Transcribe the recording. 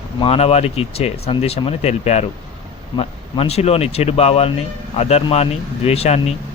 మానవాళికి ఇచ్చే సందేశమని తెలిపారు. మనిషిలోని చెడు భావాల్ని, అధర్మాన్ని, ద్వేషాన్ని.